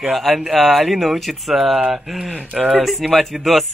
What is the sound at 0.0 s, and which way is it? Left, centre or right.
Speech, centre.